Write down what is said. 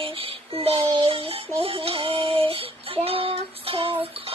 Nay, nay, nay,